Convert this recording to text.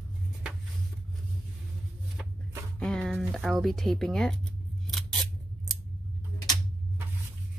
And I will be taping it.